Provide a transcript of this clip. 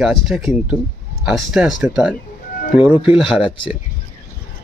গাছটা কিন্তু আস্তে আস্তে তার ক্লোরোফিল হারাচ্ছে।